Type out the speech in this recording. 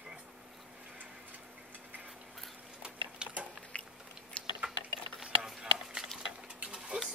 This